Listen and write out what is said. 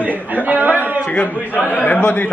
지금 멤버들이.